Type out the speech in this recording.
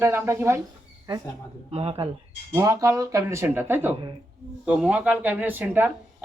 নামটা কি ভাই? মহাকাল। মহাকাল ক্যাবিনেট সেন্টার, তাই তো? তো মহাকাল ক্যাবিনেট সেন্টার।